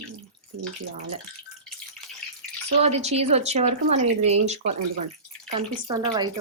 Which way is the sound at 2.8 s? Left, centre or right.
Centre.